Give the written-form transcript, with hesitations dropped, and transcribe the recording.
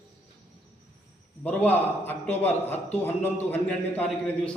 ಬರುವ ಅಕ್ಟೋಬರ್ 10, 11, 12ನೇ ತಾರೀಕಿನ ದಿವಸ.